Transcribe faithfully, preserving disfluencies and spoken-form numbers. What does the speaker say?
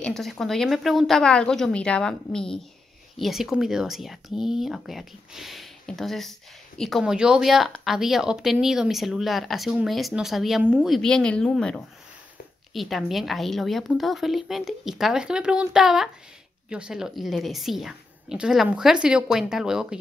Entonces, cuando ella me preguntaba algo, yo miraba mi... Y así con mi dedo así, aquí, ok, aquí. Entonces, y como yo había, había obtenido mi celular hace un mes, no sabía muy bien el número. Y también ahí lo había apuntado felizmente. Y cada vez que me preguntaba, yo se lo le decía. Entonces la mujer se dio cuenta luego que